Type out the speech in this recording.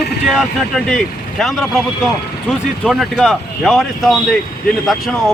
చేయాల్సినటువంటి కేంద్ర ప్రభుత్వం చూసి చూడనట్టుగా వ్యవహరిస్తూ ఉంది. దీన్ని తక్షణం.